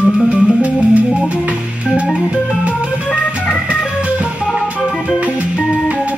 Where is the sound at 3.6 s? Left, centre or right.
Right.